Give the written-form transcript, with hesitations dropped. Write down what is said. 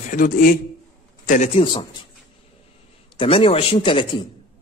في حدود إيه؟ 30 سم، 28 30.